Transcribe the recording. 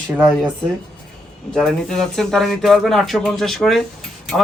সেলাই আছে। যারা নিতে যাচ্ছেন তারা নিতে পারবেন 850 করে।